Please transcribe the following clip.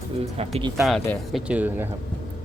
คือหาพี่กีตาร์แต่ไม่เจอนะครับ